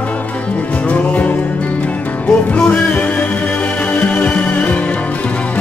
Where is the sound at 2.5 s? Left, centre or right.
Left.